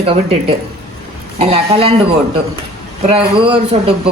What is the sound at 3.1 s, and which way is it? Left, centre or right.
Speech, centre.